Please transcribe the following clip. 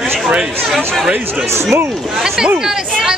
He's crazed. He's crazed over Smooth. Smooth.